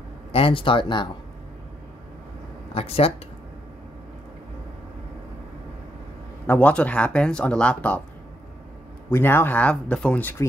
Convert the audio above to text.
And start now. Accept. Now watch what happens on the laptop. We now have the phone screen.